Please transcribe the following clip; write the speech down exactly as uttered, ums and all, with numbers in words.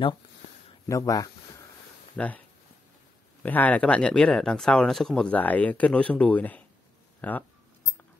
Inox, inox vàng. Đây. Với hai là các bạn nhận biết là đằng sau nó sẽ có một dải kết nối xương đùi này. Đó.